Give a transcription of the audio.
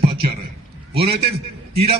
Պատճառը, որովհետև։